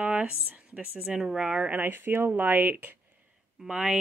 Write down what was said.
Sauce. This is in Rawr, and I feel like my